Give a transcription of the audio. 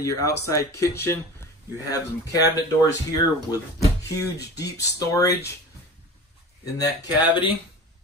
Your outside kitchen, you have some cabinet doors here with huge deep storage in that cavity.